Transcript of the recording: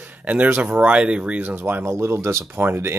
And there's a variety of reasons why I'm a little disappointed.